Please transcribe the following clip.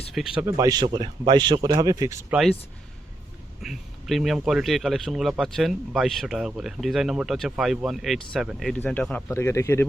Fixed হবে 2200 করে, 2200 করে হবে fixed price. Premium কোয়ালিটির কালেকশনগুলো পাচ্ছেন 2200 টাকা করে। ডিজাইন নম্বরটা হচ্ছে 5187। এই ডিজাইনটা এখন আপনাদেরকে দেখিয়ে দেবো।